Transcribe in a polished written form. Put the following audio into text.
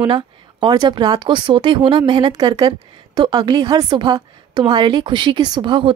ना, और जब रात को सोते हो ना मेहनत कर कर, तो अगली हर सुबह तुम्हारे लिए खुशी की सुबह होती।